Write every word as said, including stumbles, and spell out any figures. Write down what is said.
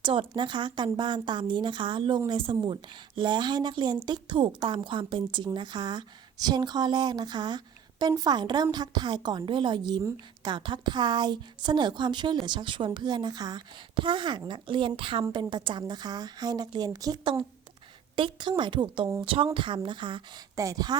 จดนะคะการบ้านตามนี้นะคะ ลงในสมุด และให้นักเรียนติ๊กถูกตามความเป็นจริงนะคะ เช่นข้อแรกนะคะ เป็นฝ่ายเริ่มทักทายก่อนด้วยรอยยิ้ม กล่าวทักทาย เสนอความช่วยเหลือชักชวนเพื่อนนะคะ ถ้าหากนักเรียนทำเป็นประจำนะคะ ให้นักเรียนคลิกตรง ติ๊กเครื่องหมายถูกตรงช่องทำนะคะ แต่ถ้า